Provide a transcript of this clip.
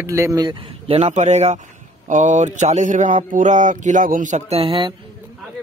लेना पड़ेगा और 40 रुपये में आप पूरा किला घूम सकते हैं।